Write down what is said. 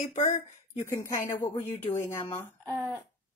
Paper, you can kind of, what were you doing, Emma?